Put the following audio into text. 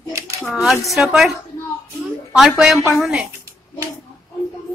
हाँ, और दूसरा पढ़, और पोएम पढ़ो ने।